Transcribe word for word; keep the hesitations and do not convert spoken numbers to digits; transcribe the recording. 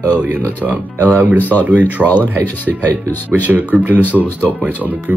early in the term. It allowed me to start doing trial and H S C papers, which are grouped into syllabus dot points on the Google